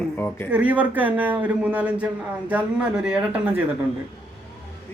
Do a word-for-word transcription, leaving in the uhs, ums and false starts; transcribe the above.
Okay. Rework തന്നെ ഒരു മൂന്നാലഞ്ച്, അഞ്ചാറെണ്ണം, ഒരു ഏഴെട്ടെണ്ണം ചെയ്തിട്ടുണ്ട്.